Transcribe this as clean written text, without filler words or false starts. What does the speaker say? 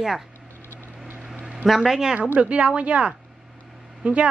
À. Nằm đây nha, không được đi đâu nghe chưa? Nghe chưa?